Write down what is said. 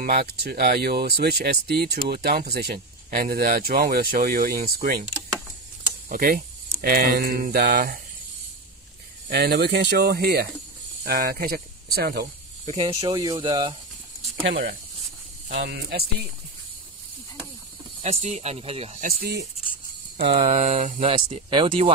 Mark to you switch SD to down position, and the drone will show you in screen. Okay, and we can show here. 看一下摄像头。We can show you the camera. SD SD 啊，你拍这个 SD，no SD LD1。